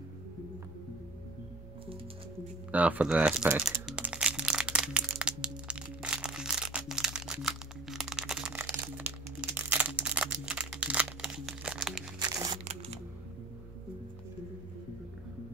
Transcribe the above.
Now for the last pack.